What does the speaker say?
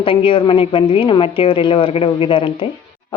ತಂಗಿಯವ್ರ ಮನೆಗೆ ಬಂದ್ವಿ. ನಮ್ಮ ಅತ್ತೆಯವರೆಲ್ಲ ಹೊರಗಡೆ ಹೋಗಿದಾರಂತೆ.